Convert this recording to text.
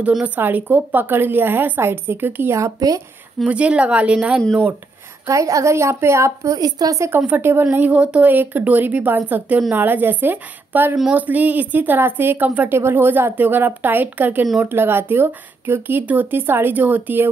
दोनों साड़ी को पकड़ लिया है साइड से, क्योंकि यहाँ पे मुझे लगा लेना है नोट। गाइस अगर यहाँ पे आप इस तरह से कंफर्टेबल नहीं हो तो एक डोरी भी बांध सकते हो नाड़ा जैसे, पर मोस्टली इसी तरह से कंफर्टेबल हो जाते हो अगर आप टाइट करके नोट लगाते हो, क्योंकि धोती साड़ी जो होती है।